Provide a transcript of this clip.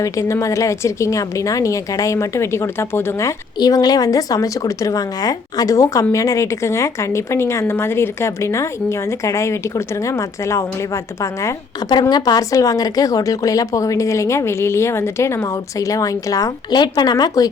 வெட்டி இந்த மாதிரிலாம் வச்சுருக்கீங்க அப்படின்னா நீங்கள் கடாயை மட்டும் வெட்டி கொடுத்தா போதுங்க. இவங்களே வந்து சமைச்சு கொடுத்துருவாங்க. அதுவும் கம்மியான ரேட்டுக்குங்க. கண்டிப்பாக நீங்கள் அந்த மாதிரி இருக்குது அப்படின்னா இங்கே வந்து கடாயை வெட்டி கொடுத்துருங்க. மற்றதெல்லாம் அவங்களே பார்த்துப்பாங்க. அப்புறமுங்க பார்சல் வாங்குறதுக்கு ஹோட்டலுக்குள்ளெல்லாம் போக வேண்டியது இல்லைங்க. வெளியிலேயே வந்துட்டு நம்ம அவுட் சைடில் வாங்கிக்கலாம். லேட் பண்ணாமல் குயிக்.